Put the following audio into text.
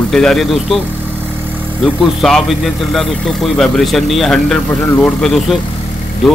Voltage आ रही है दोस्तों। बिल्कुल साफ इंजन चल रहा है दोस्तों, कोई वाइब्रेशन नहीं है, 100% लोड पे दोस्तों।